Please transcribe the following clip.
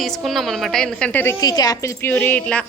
తీసుకున్నాం అనమాట. ఎందుకంటే రిక్కీకి యాపిల్ ప్యూరీ ఇట్లా.